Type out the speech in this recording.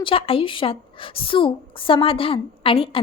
तुमच्या आयुष्यात सुख, समाधान आणि